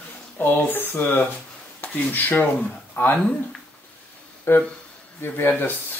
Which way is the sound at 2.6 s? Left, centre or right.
Centre.